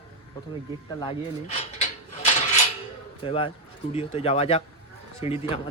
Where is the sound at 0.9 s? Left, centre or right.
Centre.